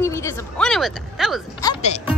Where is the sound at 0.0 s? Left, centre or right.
Centre.